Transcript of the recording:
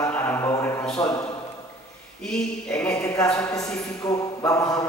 Haramboure Consulting. Y en este caso específico vamos a